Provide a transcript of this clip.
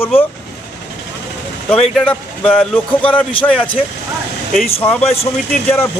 করব। তবে এটা একটা লক্ষ্য করার বিষয় আছে, এই সমবায় সমিতির যারা।